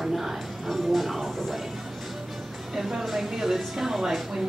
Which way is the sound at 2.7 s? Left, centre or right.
Centre.